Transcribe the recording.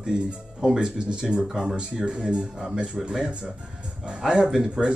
The Home-Based Business Chamber of Commerce here in Metro Atlanta. I have been the president.